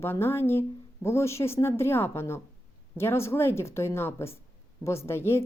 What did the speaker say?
Банані було щось надряпано. Я розгледів той напис, бо, здається,